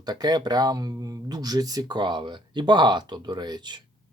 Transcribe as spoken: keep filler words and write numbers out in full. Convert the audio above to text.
Таке прям дуже цікаве. І багато, до речі.